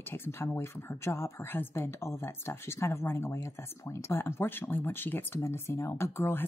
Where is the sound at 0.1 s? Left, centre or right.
Left.